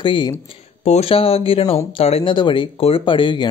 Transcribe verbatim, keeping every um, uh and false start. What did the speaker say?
ക്രിയയും പോഷകാഗിരണവും തടയുന്നത് വഴി കൊഴുപ്പടിയുകയാണ്.